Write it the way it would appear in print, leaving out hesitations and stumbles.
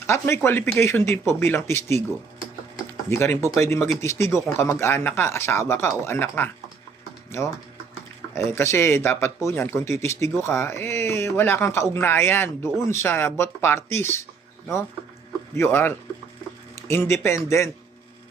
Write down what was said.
At may qualification din po bilang testigo. Hindi ka rin po pwede maging testigo kung kamag-anak ka, asawa ka o anak ka. No? Eh, kasi dapat po niyan, kung titistigo ka, eh, wala kang kaugnayan doon sa both parties. No? You are independent.